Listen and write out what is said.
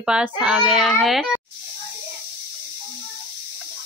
पास आ गया है।